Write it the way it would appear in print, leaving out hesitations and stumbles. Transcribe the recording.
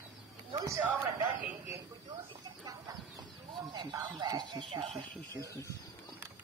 Núi Siôn là nơi hiện diện của Chúa thì chắc chắn là Chúa Ngài bảo vệ, che chở và gìn giữ.